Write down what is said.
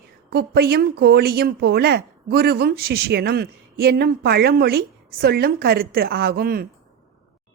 குப்பையும் கோழியும் போல குருவும் சிஷ்யனும் என்னும் பழமொழி சொல்லும் கருத்து ஆகும்.